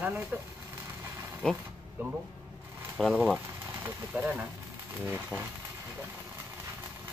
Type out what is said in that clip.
Anu itu? Hmm? Gembung. Peran kumaha? Terus di perenan. Bisa.